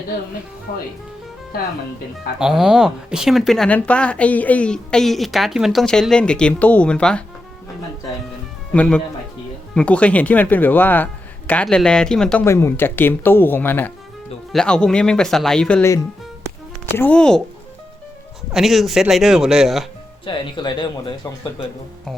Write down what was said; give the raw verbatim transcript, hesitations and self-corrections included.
เดอร์ไม่ค่อย ถ้ามันเป็นคัด อ๋อไอ้เชี่ยมันเป็นอันนั้นปะไอ้ไอ้ไอ้ไอ้การ์ดที่มันต้องใช้เล่นกับเกมตู้มันปะ ไม่มั่นใจเหมือนกัน เหมือน ได้หมายที เหมือนกูเคยเห็นที่มันเป็นแบบว่าการ์ด rare ๆที่มันต้องไปหมุนจากเกมตู้ของมันอะ ดู แล้วเอาพวกนี้แม่งไปสไลด์เพื่อเล่นเจโร่อันนี้คือเซตไรเดอร์หมดเลยเหรอ ใช่ อันนี้คือไรเดอร์หมดเลยลองเปิดเปิดดู อ๋อ